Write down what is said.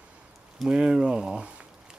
Where are